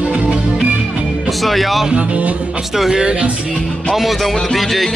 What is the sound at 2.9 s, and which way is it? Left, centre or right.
Speech, right.